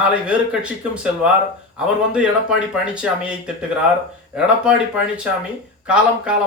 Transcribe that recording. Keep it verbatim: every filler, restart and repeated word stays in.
நாளை வேறு கட்சிக்கும் செல்வார். அவர் வந்து எடப்பாடி பழனிசாமியை திட்டுகிறார். எடப்பாடி பழனிசாமி காலம் காலம்.